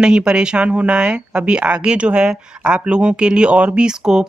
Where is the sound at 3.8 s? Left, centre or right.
Centre.